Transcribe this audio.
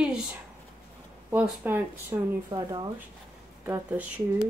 Well spent $75. Got the shoes.